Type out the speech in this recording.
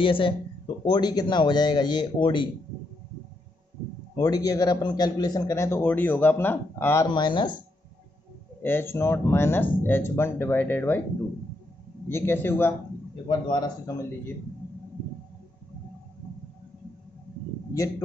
है, तो OD कितना हो जाएगा, ये OD की अगर अपन कैलकुलेशन करें तो OD होगा अपना R minus H naught minus H1 divided by 2। ये कैसे हुआ एक बार दोबारा से समझ लीजिए। ये।